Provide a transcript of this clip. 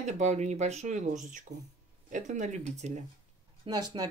Я добавлю небольшую ложечку. Это на любителя. Наш